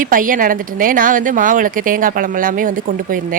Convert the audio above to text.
பையன் நடந்துட்டு இருந்தேன். நான் வந்து மாவிளக்கு தேங்காய் பழம் எல்லாமே வந்து கொண்டு போயிருந்தேன்.